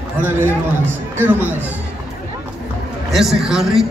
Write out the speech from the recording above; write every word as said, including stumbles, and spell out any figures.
Órale, nomás, ¿qué nomás? Ese jarrito.